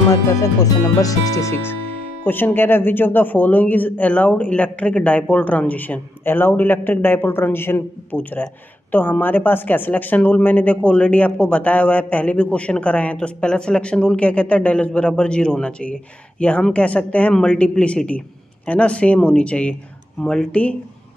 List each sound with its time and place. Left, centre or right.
0.1 s speech: left
1.5 s speech: left
8.2 s speech: left
17.3 s a woman's voice: centre
20.2 s speech: centre
20.5 s speech: centre